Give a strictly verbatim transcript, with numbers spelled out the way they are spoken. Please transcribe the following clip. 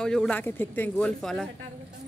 वो जो उड़ा के फेंकते हैं गोल्फ वाला।